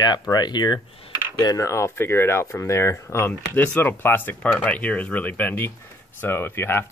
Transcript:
Gap right here. Then I'll figure it out from there. This little plastic part right here is really bendy, so if you have